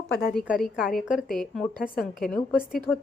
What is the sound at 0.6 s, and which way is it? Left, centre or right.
A woman's voice, centre.